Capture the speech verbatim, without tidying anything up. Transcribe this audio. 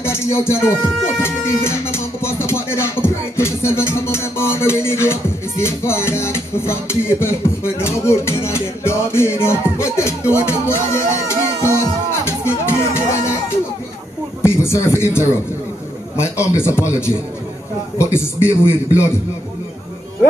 Daddy out you know. But I believe in my mama pass up on the I'm crying to myself and come on my mom really grow. You see a father from people, but no good none of them don't mean no. But them know them want you and because I just get people like. People, sorry for interrupt. My humblest apology. But this is Baby Wayne blood.